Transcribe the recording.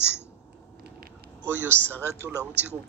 Oyo Sarah Tola auti.